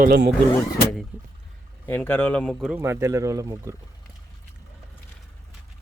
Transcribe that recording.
రోలో ముగ్గురు కూర్చునేది ఇది. వెనక రోలో ముగ్గురు, మధ్యలో రోలో ముగ్గురు.